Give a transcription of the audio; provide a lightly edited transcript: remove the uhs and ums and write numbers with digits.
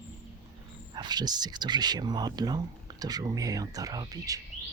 A wszyscy, którzy się modlą, którzy umieją to robić,